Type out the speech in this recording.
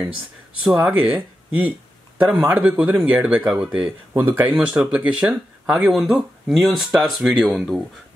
So ಹಾಗೆ ಈ ಥರ ಮಾಡಬೇಕು ಅಂದರೆ ನಿಮ್ಗೆ ಎರಡು ಬೇಕಾಗುತ್ತೆ, ಒಂದು ಕೈನ್ಮಾಸ್ಟರ್ ಅಪ್ಲಿಕೇಶನ್, ಹಾಗೆ ಒಂದು neon stars video ಒಂದು.